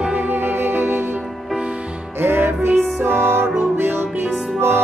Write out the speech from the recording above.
Every sorrow will be swallowed.